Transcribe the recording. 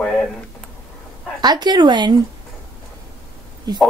Win. I could win. You